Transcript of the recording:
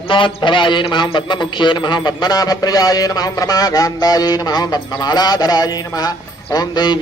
పద్మోద్భవాయ నమః, పద్మముఖ్యే నమః, పద్మనాభప్రియాయ నమః, రమాకాంతాయ నమః, పద్మమాలాధరాయ నమః. ఓం దేవి.